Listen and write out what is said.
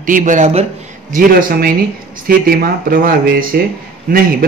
T બરાબર 0 સમયની સ્થિતિમાં પ્રવાહ વહેશે નહીં.